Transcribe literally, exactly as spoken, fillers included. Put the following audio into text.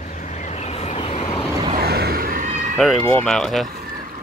Very warm out here.